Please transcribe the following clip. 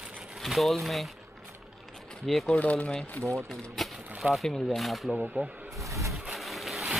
डोल में, ये एक और डोल में बहुत हैं। काफ़ी मिल जाएंगे आप लोगों को।